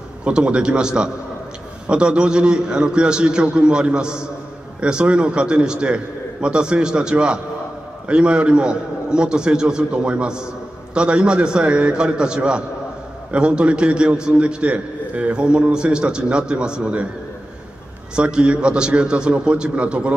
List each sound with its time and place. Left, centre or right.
0.2 s a man's voice: centre
18.1 s a man's voice: centre